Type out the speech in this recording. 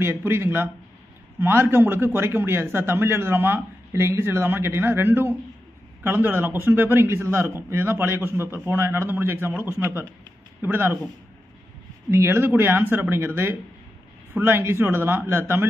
முடியாது, புரியுதுங்களா? மார்க்கை உங்களுக்கு குறைக்க முடியாது. சார் தமிழ் எழுதலாமா இல்லை இங்கிலீஷ் எழுதலாமான்னு கேட்டிங்கன்னா ரெண்டும் கலந்து எழுதலாம். கொஸ்டின் பேப்பர் இங்கிலீஷில் தான் இருக்கும். இதுதான் பழைய கொஸ்டின் பேப்பர், போன நடந்து முடிஞ்ச எக்ஸாமோட கொஸ்டின் பேப்பர் இப்படி தான் இருக்கும். நீங்கள் எழுதக்கூடிய ஆன்சர் அப்படிங்கிறது ஃபுல்லாக இங்கிலீஷில் எழுதலாம், இல்லை தமிழ்.